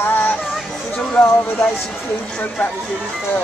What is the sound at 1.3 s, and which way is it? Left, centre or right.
Speech, left.